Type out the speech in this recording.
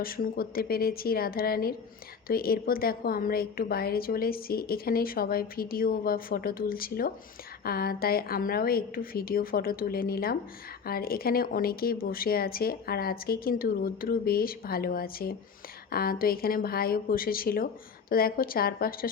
দর্শন করতে পেরেছি রাধারানীর। তো এরপর দেখো আমরা একটু বাইরে চলে এসেছি, এখানে সবাই ভিডিও বা ফটো তুলছিল, তাই আমরাও একটু ভিডিও ফটো তুলে নিলাম। আর এখানে অনেকেই বসে আছে, আর আজকে কিন্তু রোদ্রু বেশ ভালো আছে। তো এখানে ভাইও বসেছিল। তো দেখো চারপাশটা।